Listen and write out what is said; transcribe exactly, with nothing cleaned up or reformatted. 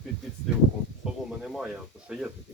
Під підстилку. Соломи немає, а то що є, такі.